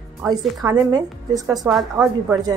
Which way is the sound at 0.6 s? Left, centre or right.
Centre.